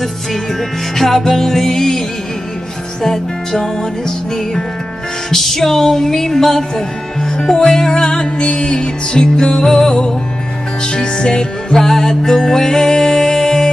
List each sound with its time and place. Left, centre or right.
0.9 s music: centre
5.3 s music: centre
11.7 s music: centre